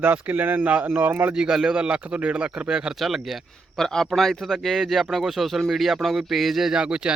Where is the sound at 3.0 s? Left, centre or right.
Centre.